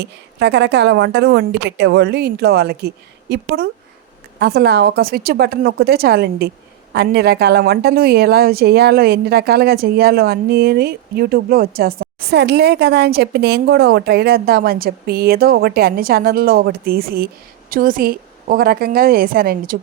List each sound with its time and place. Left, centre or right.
0.0 s a woman's voice: right